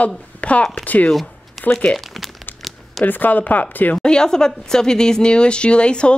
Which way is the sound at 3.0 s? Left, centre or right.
Left.